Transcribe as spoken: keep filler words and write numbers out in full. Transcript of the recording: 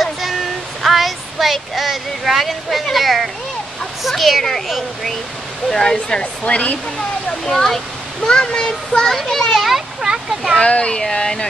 Skeletons' eyes like uh, the dragons when they're scared or angry. Their eyes are slitty. They're like, Mama, crocodile, crocodile. Oh yeah, I know.